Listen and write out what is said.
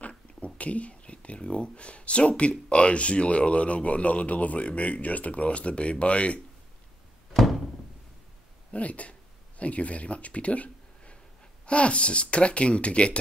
Okay, right, there we go. So, Peter, I see you later then. I've got another delivery to make just across the bay. Bye. Right. Thank you very much, Peter. Ah, this is cracking to get.